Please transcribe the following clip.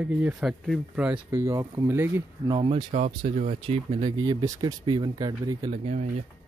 कि ये factory price पे आपको मिलेगी, नॉर्मल शॉप से जो है चीप मिलेगी। ये बिस्किट्स भी इवन कैडबरी के लगे हुए हैं ये।